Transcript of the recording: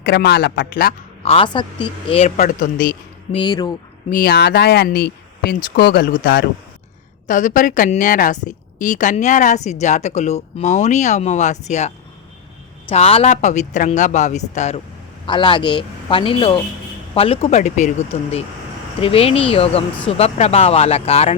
కార్యక్రమాల పట్ల ఆసక్తి ఏర్పడుతుంది. మీరు మీ ఆదాయాన్ని పెంచుకోగలుగుతారు. తదుపరి కన్యారాశి. ఈ కన్యారాశి జాతకులు మౌని అమావాస్య చాలా పవిత్రంగా భావిస్తారు. అలాగే పనిలో పలుకుబడి పెరుగుతుంది. త్రివేణి యోగం శుభ ప్రభావాల కారణంగా.